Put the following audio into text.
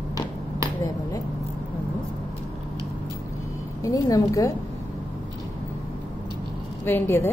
ഇതേപോലെ വന്നു. ഇനി നമുക്ക് വേണ്ടിയത്